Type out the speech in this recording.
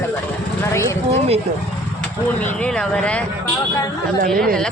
நிறைய இருக்கு. பூ மீன், நவரை, எல்லாமே நல்லா.